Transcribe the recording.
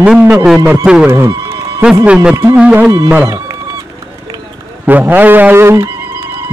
Ninna uu marti u ahayn, qof uu marti u yahay ma laha. Waxaa waayey.